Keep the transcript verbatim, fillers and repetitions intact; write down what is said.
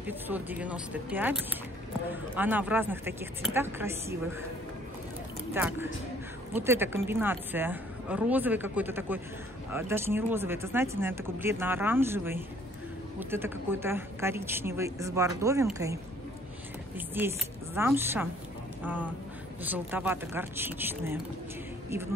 пятьсот девяносто пять. Она в разных таких цветах красивых. Так, вот эта комбинация розовый какой-то такой, даже не розовый, это, знаете, наверное, такой бледно-оранжевый. Вот это какой-то коричневый с бордовинкой. Здесь замша, а, желтовато-горчичная. И